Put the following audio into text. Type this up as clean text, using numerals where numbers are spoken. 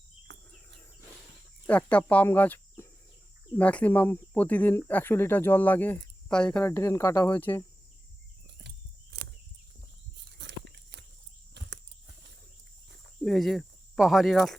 একটা পাম গাছ ম্যাক্সিমাম প্রতিদিন 100 লিটার জল লাগে, তাই এখানে ড্রেন কাটা হয়েছে। এই যে পাহাড়ি রাস্তা।